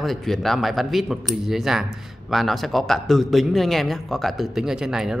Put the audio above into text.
Có thể chuyển ra máy bán vít một cách dễ dàng và nó sẽ có cả từ tính nữa anh em nhé, có cả từ tính ở trên này nữa.